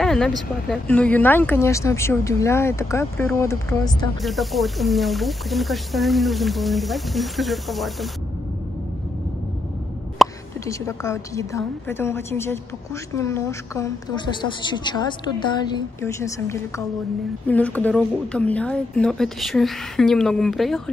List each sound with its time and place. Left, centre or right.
0.0 s a sound: centre
0.7 s speech: centre
10.1 s a woman's voice: centre